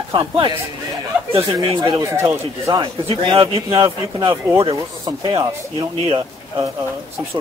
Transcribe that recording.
Complex doesn't mean that it was intelligent design, because you can have order from chaos. You don't need some sort.